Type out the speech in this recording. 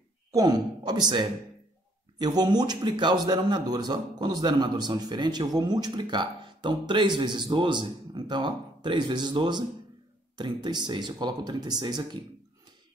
Como? Observe. Eu vou multiplicar os denominadores. Ó. Quando os denominadores são diferentes, eu vou multiplicar. Então, 3 vezes 12, então, ó, 3 vezes 12, 36. Eu coloco 36 aqui.